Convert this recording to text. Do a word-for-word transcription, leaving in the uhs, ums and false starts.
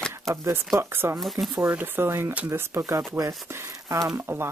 of this book. So I'm looking forward to filling this book up with um, a lot.